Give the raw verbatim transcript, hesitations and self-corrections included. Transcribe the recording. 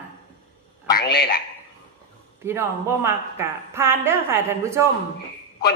ปังเลยล่ะ พี่น้องบ่มักกะผ่านเด้อค่ะท่านผู้ชม คน